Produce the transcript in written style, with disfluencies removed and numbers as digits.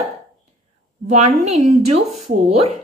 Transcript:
1 into 4.